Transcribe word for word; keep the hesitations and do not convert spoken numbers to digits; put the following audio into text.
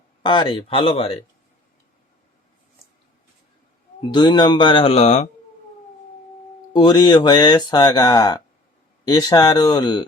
পারে, ভালো পারে। দুই নম্বর হলো উরি হয়ে সাগা ইশারুল।